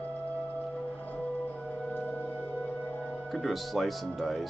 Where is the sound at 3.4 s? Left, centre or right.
Centre.